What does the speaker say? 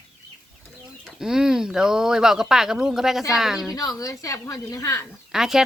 โดยบอกกับป้ากับลุงกับแม่กระ แซ่บ สร้าง พี่น้องเอ้ยแซ่บกว่าอยู่ในห้าง แค่